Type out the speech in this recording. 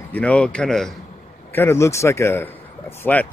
You know, it kind of looks like a flat